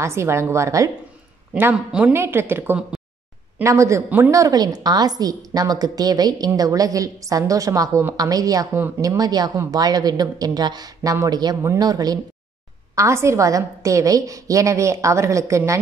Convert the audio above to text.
ஆசி வழங்குவார்கள். நம் முன்னேற்றத்திற்கும் நமது முன்னோர்களின் ஆசி நமக்கு தேவை. இந்த உலகில் சந்தோஷமாகவும் அமைதியாகவும் நிம்மதியாகவும் வாழ வேண்டும் என்றால் நம்முடைய முன்னோர்களின் ஆசீர்வாதம் தேவை. எனவே அவர்களுக்கு.